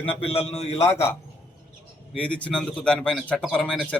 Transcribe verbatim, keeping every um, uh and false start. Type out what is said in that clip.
చిన్నపిల్లలను ఇలాగా వేధించినందుకు దానిపైన చట్టపరమైన చర్య.